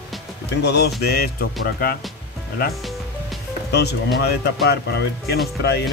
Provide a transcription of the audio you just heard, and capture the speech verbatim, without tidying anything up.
Yo tengo dos de estos por acá, ¿verdad? Entonces vamos a destapar para ver qué nos trae el